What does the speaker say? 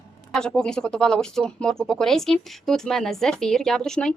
Я вже повністю готувала ось цю моркву по-корейськи. Тут в мене зефір яблучний.